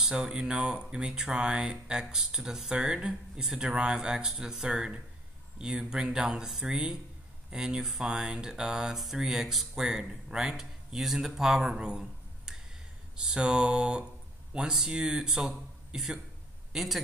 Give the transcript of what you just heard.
So you know, you may try x to the third. If you derive x to the third, you bring down the 3 and you find 3x squared, right? Using the power rule. So if you integrate